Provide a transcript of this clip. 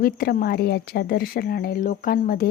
पवित्र मारियाच्या दर्शनाने लोकांमध्ये.